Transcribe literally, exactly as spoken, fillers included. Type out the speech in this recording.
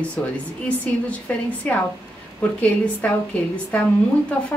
E sim do diferencial, porque ele está o quê? Ele está muito afastado.